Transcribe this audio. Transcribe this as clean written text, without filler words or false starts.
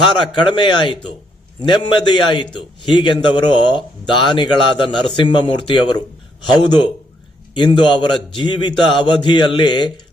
ಭಾರ ಕಡಿಮೆಯಾಯಿತು, ನೆಮ್ಮದಿಯಾಯಿತು. ಹೀಗೆಂದವರು ದಾನಿಗಳಾದ ನರಸಿಂಹಮೂರ್ತಿಯವರು. ಹೌದು, ಇಂದು ಅವರ ಜೀವಿತ ಅವಧಿಯಲ್ಲಿ.